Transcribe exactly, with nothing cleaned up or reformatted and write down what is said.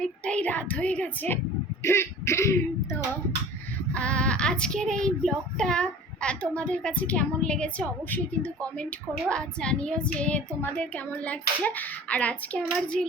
অনেকটাই রাত হয়ে গেছে। তো আজকের এই ব্লগটা তোমাদের কাছে কেমন লেগেছে অবশ্যই কিন্তু কমেন্ট করো আর জানিও যে তোমাদের কেমন লাগছে। আর আজকে আমার যে।